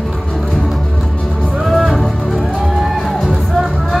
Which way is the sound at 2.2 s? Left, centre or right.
Centre.